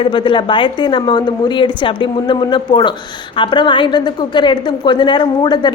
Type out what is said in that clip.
பற்றில பயத்தையும் நம்ம வந்து முறியடிச்சு அப்படியே முன்ன முன்ன போனோம். அப்புறம் வாங்கிட்டு வந்து குக்கரை எடுத்து கொஞ்ச நேரம் மூட.